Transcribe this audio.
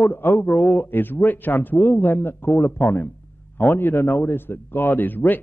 Over all is rich unto all them that call upon him. I want you to notice that God is rich.